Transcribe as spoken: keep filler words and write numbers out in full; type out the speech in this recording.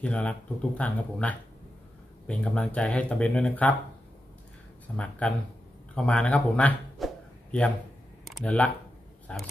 ที่น่ารักทุกๆท่านครับผมนะ เป็นกำลังใจให้ตะเบนด้วยนะครับ สมัครกันเข้ามานะครับผมนะ เพียงเดือนละ